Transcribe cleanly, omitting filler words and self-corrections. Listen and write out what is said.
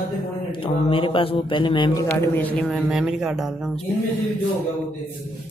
तो मेरे पास वो पहले मेमोरी कार्ड में, इसलिए मैं मेमोरी कार्ड डाल रहा हूँ इसमें।